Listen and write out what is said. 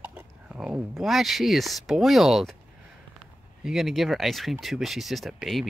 Oh, what? She is spoiled. You gonna give her ice cream too, but she's just a baby.